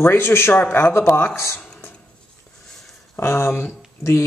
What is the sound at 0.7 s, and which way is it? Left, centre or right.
Speech, left.